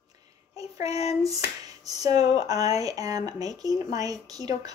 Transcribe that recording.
Hey friends, so I am making my keto